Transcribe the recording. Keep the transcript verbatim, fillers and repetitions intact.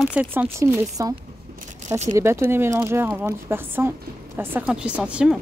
trente-sept centimes les cent. Là, c'est les bâtonnets mélangeurs vendus par cent à cinquante-huit centimes.